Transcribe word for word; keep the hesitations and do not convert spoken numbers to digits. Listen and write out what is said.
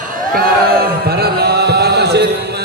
Ke arah barat depan masjid.